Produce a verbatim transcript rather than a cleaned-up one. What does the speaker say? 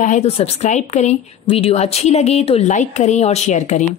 है तो सब्सक्राइब करें, वीडियो अच्छी लगे तो लाइक करें और शेयर करें।